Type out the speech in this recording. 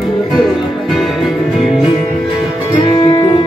Fiddle up my hand you.